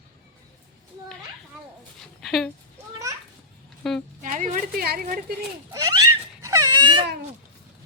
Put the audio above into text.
ಯಾರಿಗೆ ಹೊಡಿತಿ? ಯಾರಿಗೆ ಹೊಡಿತೀನಿ? ದೂರ ಆಗು.